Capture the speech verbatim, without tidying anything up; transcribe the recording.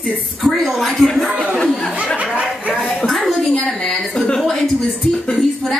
Skrill I can name. I'm looking at a man that's put more into his teeth than he's put out.